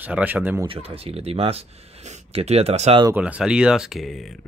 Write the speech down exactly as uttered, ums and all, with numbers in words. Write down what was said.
Se rayan de mucho esta bicicleta. Y más que estoy atrasado con las salidas, que